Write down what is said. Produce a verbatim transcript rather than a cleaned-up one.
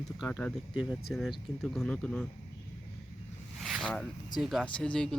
কিন্তু কাটা দেখতে পাচ্ছেন, এর কিন্তু ঘন ঘন। আর যে গাছে যেগুলো।